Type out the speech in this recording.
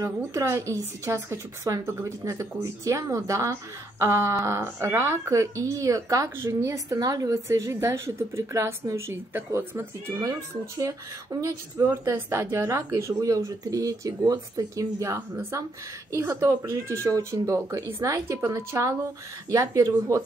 Утро, и сейчас хочу с вами поговорить на такую тему, да, рак и как же не останавливаться и жить дальше эту прекрасную жизнь. Так вот, смотрите, в моем случае у меня четвертая стадия рака, и живу я уже третий год с таким диагнозом, и готова прожить еще очень долго. И знаете, поначалу я первый год